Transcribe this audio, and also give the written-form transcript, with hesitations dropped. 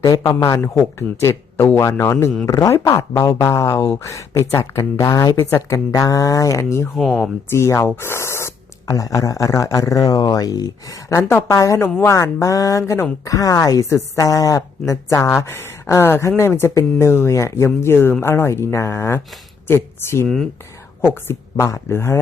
ได้ประมาณ 6-7 ตัวเนาะ100 บาทเบาๆ ไปจัดกันได้ไปจัดกันได้ อันนี้หอมเจียว อร่อยอร่อยอร่อยอร่อย ร้านต่อไปขนมหวานบ้าง ขนมไข่สุดแซ่บนะจ๊ะข้างในมันจะเป็นเนยอะเยิ้มๆ อร่อยดีนะ7 ชิ้น 60 บาทหรือเท่า